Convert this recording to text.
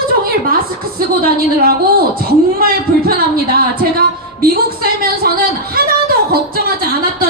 종일 마스크 쓰고 다니느라고 정말 불편합니다. 제가 미국 살면서는 하나도 걱정하지 않았던.